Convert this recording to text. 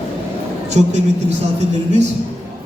Çok kıymetli misafirlerimiz.